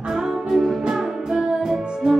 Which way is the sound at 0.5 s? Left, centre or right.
Centre.